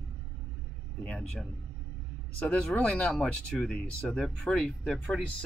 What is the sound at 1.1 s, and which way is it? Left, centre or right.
Speech, centre.